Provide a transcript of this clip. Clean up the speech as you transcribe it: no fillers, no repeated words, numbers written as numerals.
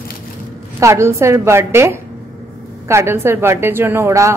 কাডলসের birthday, কাডলসের বার্থডের জন্য ওরা